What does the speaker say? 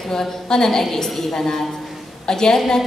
Hanem egész éven át. A gyermek.